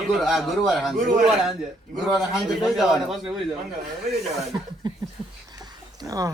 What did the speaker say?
આ ગુરુવાર સાંજે. ગુરુવાર સાંજે. ગુરુવાર સાંજે થઈ જવાનું. પાછું વહી જવાનું. મંગળવારે વયું જવાનું.